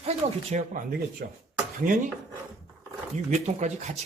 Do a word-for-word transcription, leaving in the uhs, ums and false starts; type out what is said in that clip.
스파이더만 교체해갖고는 안 되겠죠. 당연히 이 외통까지 같이.